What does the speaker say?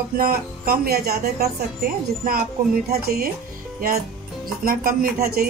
अपना कम या ज़्यादा कर सकते हैं, जितना आपको मीठा चाहिए या जितना कम मीठा चाहिए।